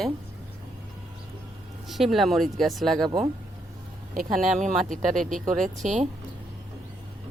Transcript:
শিমলা মরিচ গাছ লাগাবো। এখানে আমি মাটিটা রেডি করেছি।